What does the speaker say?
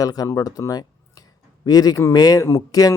కనబడుతున్నాయి. వీరికి ముఖ్యంగా.